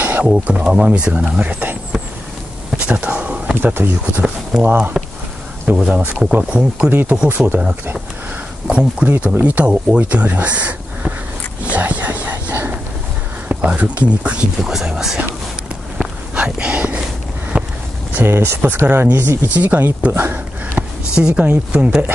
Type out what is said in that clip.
多くの雨水が流れてきたといたということで、わあでございます。ここはコンクリート舗装ではなくて、コンクリートの板を置いてあります。いやいやいやいや、歩きにくいんでございますよ。はい。出発から1時間1分、7時間1分で。